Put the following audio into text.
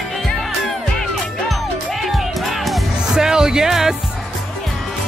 Sell yes!